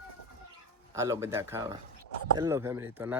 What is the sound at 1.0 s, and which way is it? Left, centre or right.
Speech, centre.